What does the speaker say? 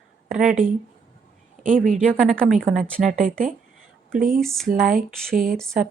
Ready. ఈ video కనుక మీకు నచ్చినట్టయితే please like, share,